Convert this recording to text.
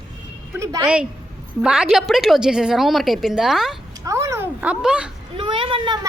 ఇప్పుడు ఏయ్, బ్యాగ్లు అప్పుడే క్లోజ్ చేసేసారు. హోంవర్క్ అయిపోయిందా? అవును. అబ్బా. నువ్వేమన్నా?